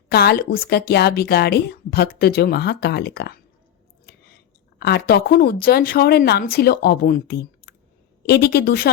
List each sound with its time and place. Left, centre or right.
0.1 s speech: left
4.8 s speech: left